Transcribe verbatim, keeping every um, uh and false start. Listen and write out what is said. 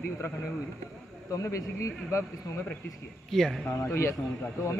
थी, उत्तराखंड में भी हुई थी। तो हमने बेसिकली इस बार स्नो में प्रैक्टिस की है। किया है। तो यस, तो हमें।